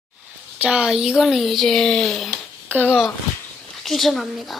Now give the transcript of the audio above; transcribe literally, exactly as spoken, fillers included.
자, 이거는 이제 그거 추천합니다.